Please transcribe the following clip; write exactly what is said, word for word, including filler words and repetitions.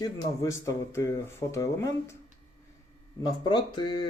Необхідно виставити фотоелемент навпроти.